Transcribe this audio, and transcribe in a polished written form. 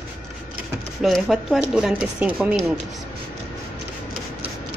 Lo dejo actuar durante 5 minutos.